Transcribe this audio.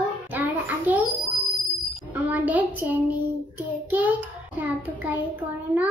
তার আগে আমাদের চ্যানেলটিকে সাবস্ক্রাইব করে নাও।